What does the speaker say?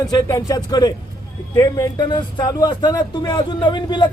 आहे त्यांच्याचकडे. ते मेंटेनन्स चालू असताना तुम्ही अजून नवीन बिल.